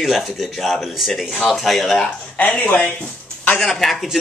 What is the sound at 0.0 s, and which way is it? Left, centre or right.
Speech, centre.